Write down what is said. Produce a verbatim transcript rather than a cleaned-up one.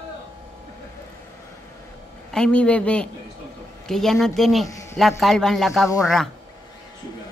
Ay, mi bebé, que ya no tiene la calva en la caborra.